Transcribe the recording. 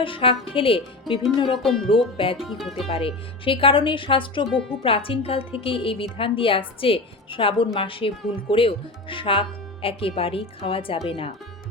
শাক খেলে বিভিন্ন রকম রোগ ব্যাধি হতে পারে। সেই কারণে শাস্ত্র বহু প্রাচীনকাল থেকেই এই বিধান দিয়ে আসছে, শ্রাবণ মাসে ভুল করেও শাক একেবারেই খাওয়া যাবে না।